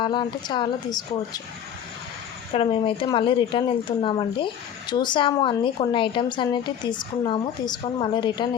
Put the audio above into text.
అంటే చాలా తీసుకోవచ్చు. ఇక్కడ మేమైతే మళ్ళీ రిటర్న్ వెళ్తున్నామండి. చూసాము అన్ని, కొన్ని ఐటమ్స్ అనేటివి తీసుకున్నాము. తీసుకొని మళ్ళీ రిటర్న్.